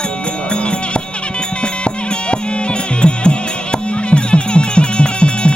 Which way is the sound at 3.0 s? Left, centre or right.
Left.